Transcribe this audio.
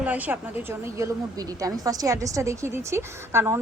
চলে আসি আপনাদের জন্য ইয়েলো মুড বিডিতে। আমি ফার্স্টে অ্যাড্রেসটা দেখিয়ে দিচ্ছি, কারণ।